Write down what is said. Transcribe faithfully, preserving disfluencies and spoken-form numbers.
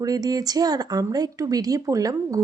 করে দিয়েছে, আর আমরা একটু বেরিয়ে পড়লাম।